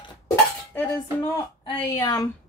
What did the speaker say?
It is not a